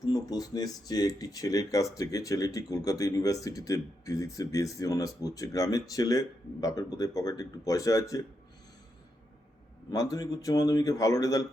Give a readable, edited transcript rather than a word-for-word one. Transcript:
প্রশ্ন এসছে একটি ছেলের কাছ থেকে। ছেলেটি কলকাতা ইউনিভার্সিটিতে ফিজিক্সে বিএসসি অনার্স পড়ছে। গ্রামের ছেলে, বাপের বোধহয় পকেটে একটু পয়সা আছে। মাধ্যমিক উচ্চ মাধ্যমিকে ভালো রেজাল্ট।